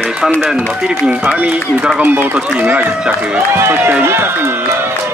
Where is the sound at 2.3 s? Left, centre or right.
Right.